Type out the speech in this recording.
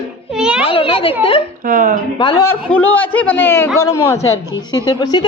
ভালো না দেখতে? হ্যাঁ। ভালো, আর ফুলও আছে, মানে গরমও আছে আর কি। শীতের।